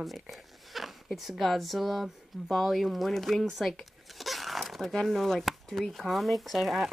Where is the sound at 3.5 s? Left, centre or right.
Centre.